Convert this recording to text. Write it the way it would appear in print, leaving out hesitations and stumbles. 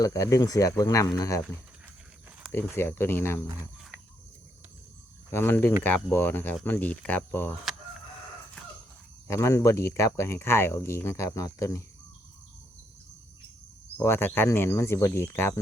แล้วก็ดึงเสือกเบื้องนำนะครับ ดึงเสือกตัวนี้นำนะครับ ว่ามันดึงกลับบอนะครับ มันดีดกลับบอ ถ้ามันบดีดกลับก็ให้ค่ายออกอีกนะครับน็อตตัวนี้ เพราะว่าถ้าคันเน้นมันสิบดีดกลับ